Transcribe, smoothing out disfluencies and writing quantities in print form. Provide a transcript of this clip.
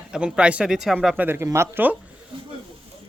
এবং প্রাইসটা দিচ্ছি আমরা আপনাদেরকে মাত্র।